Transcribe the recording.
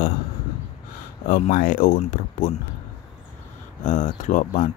ម៉ែអូនប្រពន្ធធ្លាប់បាន។